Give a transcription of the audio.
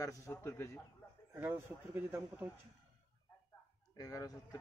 1170 KG. 1170 KG দাম কত হচ্ছে? 1170।